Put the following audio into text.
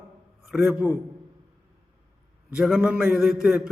రేపు జగనన్న ఏదైతే